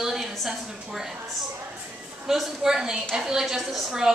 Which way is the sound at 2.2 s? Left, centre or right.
Centre.